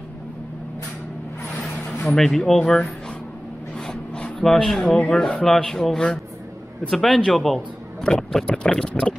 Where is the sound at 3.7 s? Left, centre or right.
Centre.